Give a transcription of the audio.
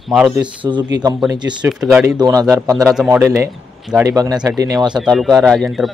Maruti Suzuki कंपनीची Swift गाडी, 2015चं model आहे. गाडी बघण्यासाठी नेवासा तालुका, राज.